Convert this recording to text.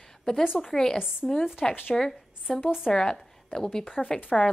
But this will create a smooth texture, simple syrup that will be perfect for our